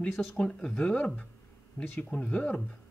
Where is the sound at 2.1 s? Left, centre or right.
Left.